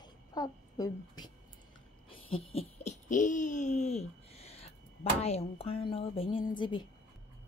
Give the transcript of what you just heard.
Papa bi. Baayɛ nkwan na ɔbanyin dze bi.